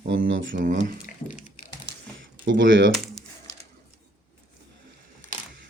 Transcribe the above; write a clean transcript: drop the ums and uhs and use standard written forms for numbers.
Ondan sonra bu buraya.